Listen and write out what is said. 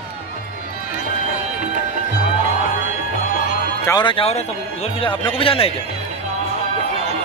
क्या हो रहा है, क्या हो रहा है? सब उधर भी अपने को भी जाना है क्या?